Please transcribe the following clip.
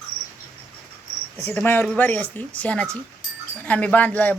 तशी तर माझ्यावर बी बारी असती शेणाची, पण आम्ही बांधला.